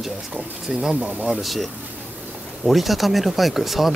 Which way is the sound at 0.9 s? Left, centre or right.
Right.